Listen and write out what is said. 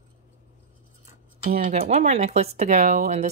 And I've got one more necklace to go, and this